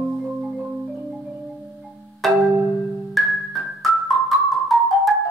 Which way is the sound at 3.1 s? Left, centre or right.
Centre.